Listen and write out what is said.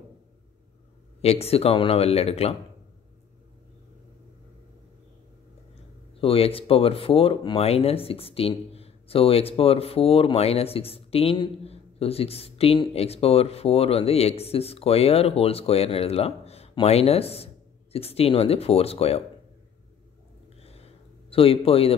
X காமனாக வெளில எடுக்கலாம். So x power 4 minus 16. So x power 4 minus 16. So 16 x power 4 வந்து X square whole ஸ்கொயர்னு எழுதலாம். மைனஸ் 16 வந்து 4 ஸ்கொயர். ஸோ இப்போ இதை